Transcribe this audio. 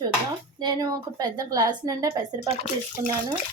చూద్దాం. నేను ఒక పెద్ద గ్లాస్ నిండా పెసరపప్పు తీసుకున్నాను.